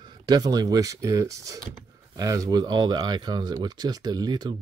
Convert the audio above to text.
Definitely wish it, as with all the icons, it was just a little